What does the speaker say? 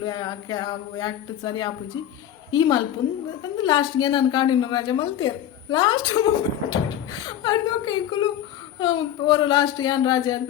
Act ಸರಿ ಆಪುಜಿ, ಈ ಮಲ್ಪುನ್ ಬಂದು ಲಾಸ್ಟ್ಗೆ ನಾನು ಕಾಡಿನ ರಾಜ ಮಲ್ತೇರು. ಲಾಸ್ಟ್ ಮೂಮೆಂಟ್ ಅರ್ಧಕ್ಕೆ ಎಂಕುಲು ಓರು ಲಾಸ್ಟ್ ಯಾನ್ ರಾಜ.